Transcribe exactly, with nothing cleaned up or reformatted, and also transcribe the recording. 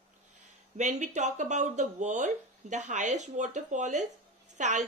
When we talk about the world, the highest waterfall is Salto.